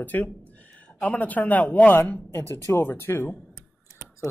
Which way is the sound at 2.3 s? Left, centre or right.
Left.